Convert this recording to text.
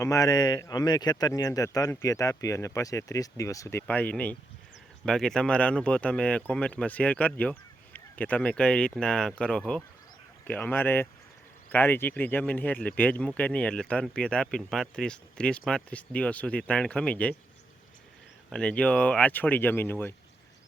અમે ખેતરની અંદર ત્રણ પિયત આપી અને પછી 30 દિવસ સુધી પાઈ નહીં. બાકી તમારા અનુભવ તમે કોમેન્ટમાં શેર કરજો કે તમે કઈ રીતના કરો છો. કે અમારે કાળી ચીકણી જમીન છે એટલે ભેજ મૂકે નહીં, એટલે ત્રણ પિયત આપીને 35, 30-35 દિવસ સુધી તાણ ખમી જાય. અને જો આછોડી જમીન હોય.